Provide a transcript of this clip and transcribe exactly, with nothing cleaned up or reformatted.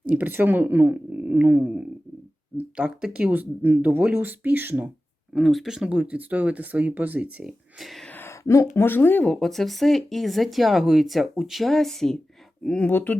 І при цьому, ну, ну, так таки ус- доволі успішно. Вони успішно будуть відстоювати свої позиції. Ну, можливо, оце все і затягується у часі, бо тут.